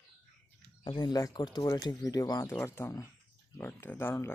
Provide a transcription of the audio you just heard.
এতদিন ল্যাক করতে বলে ঠিক ভিডিও বানাতে পারতাম না, বাট দারুণ।